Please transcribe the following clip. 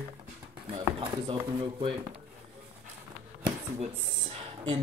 I'm gonna pop this open real quick. See what's in.